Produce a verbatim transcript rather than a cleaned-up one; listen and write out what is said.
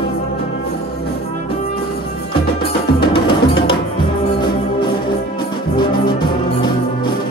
(no speech)